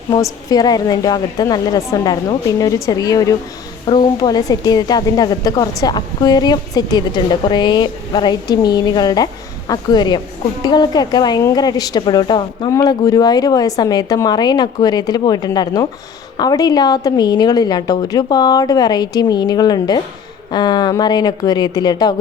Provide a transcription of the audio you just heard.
Atmosphere ആയിരുന്നു അതിന്റെ അകത്ത്, നല്ല രസമുണ്ടായിരുന്നു. പിന്നെ ഒരു ചെറിയൊരു റൂം പോലെ സെറ്റ് ചെയ്തിട്ട് അതിന്റെ അകത്ത് കുറച്ച് അക്വേറിയം സെറ്റ് ചെയ്തിട്ടുണ്ട്. കുറേ വെറൈറ്റി മീനുകളുടെ അക്വേറിയം. കുട്ടികൾക്കൊക്കെ ഭയങ്കരമായിട്ട് ഇഷ്ടപ്പെടും കേട്ടോ. നമ്മൾ ഗുരുവായൂർ പോയ സമയത്ത് മറൈൻ അക്വേറിയത്തിൽ പോയിട്ടുണ്ടായിരുന്നു. അവിടെ ഇല്ലാത്ത മീനുകളില്ല കേട്ടോ. ഒരുപാട് വെറൈറ്റി മീനുകളുണ്ട് മറൈൻ അക്വേറിയത്തിൽ കേട്ടോ.